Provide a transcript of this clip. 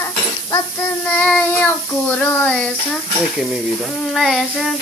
Va a tener oscuro eso. Es que mi vida. Eso.